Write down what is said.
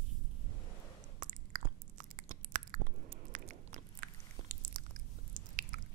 (no speech)